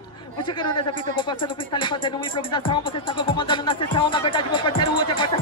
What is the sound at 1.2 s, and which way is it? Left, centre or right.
Music, centre.